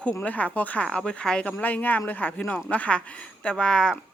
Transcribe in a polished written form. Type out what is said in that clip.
คุ้มเลยค่ะพ่อค้าเอาไปขายกำไรงามเลยค่ะพี่น้องนะคะ แต่ว่า